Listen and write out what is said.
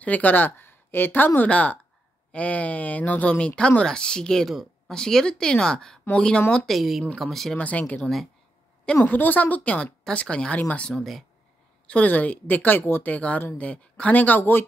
それから、田村、のぞみ、田村茂。まあ、茂っていうのは、模擬のもっていう意味かもしれませんけどね。でも不動産物件は確かにありますので、それぞれでっかい豪邸があるんで、金が動いて